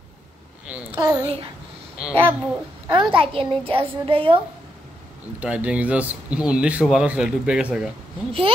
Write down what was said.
আব্বু, আমি টাইটানিক জাহাজ উড়াইও। টাইটানিক জাহাজ 1912 সালে ডুবে গেছে গা।